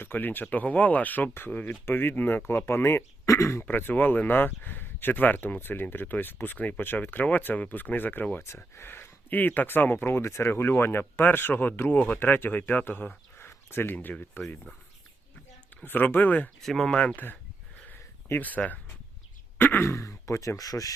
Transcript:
Колінчатого вала, щоб відповідно клапани працювали на четвертому циліндрі. Тобто впускний почав відкриватися, а випускний закриватися. І так само проводиться регулювання першого, другого, третього і п'ятого циліндрів відповідно. Зробили ці моменти і все. Потім що ще?